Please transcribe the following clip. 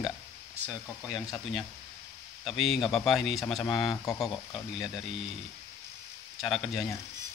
Nggak sekokoh yang satunya. Tapi nggak apa-apa, ini sama-sama kokoh kok kalau dilihat dari cara kerjanya.